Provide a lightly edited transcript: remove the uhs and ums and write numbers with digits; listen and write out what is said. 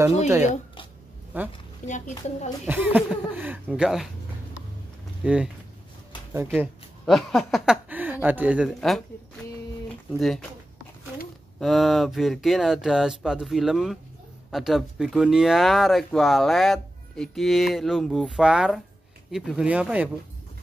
Muda ya? Hah? Penyakitan kali. Enggak lah. Oke. Oke. Adik aja. Hah? Ndi? Birkin, ada sepatu film, ada begonia, regualet, iki lumbu far. Iki begonia apa ya, Bu?